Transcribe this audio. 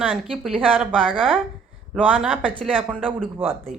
పులిహోర బాగా లోన పచ్చి లేకుండా ఉడికిపోద్ది.